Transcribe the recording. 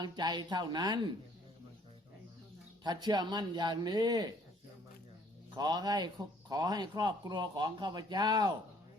ใจเท่านั้น ถ้าเชื่อมั่นอย่างนี้ ขอให้ครอบครัวของข้าพเจ้า